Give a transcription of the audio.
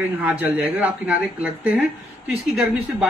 हाथ जल जाएगा। अगर आप किनारे लगते हैं तो इसकी गर्मी से।